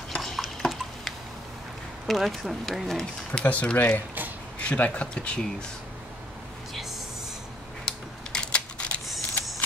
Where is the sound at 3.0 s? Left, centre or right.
Centre.